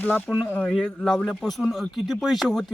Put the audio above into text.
आपण हे लावल्यापासून किती पैसे होते?